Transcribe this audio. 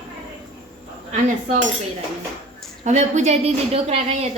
આને સર્વ કર્યા. હવે પૂજા દીદી ઢોકળા ખાઈએ.